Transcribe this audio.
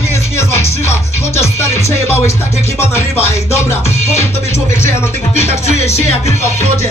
Nie jest niezła krzywa, chociaż stary przejebałeś tak jak jebana ryba. Ej, dobra, powiem tobie, człowiek, że ja na tych bitach czuję się jak ryba w wodzie.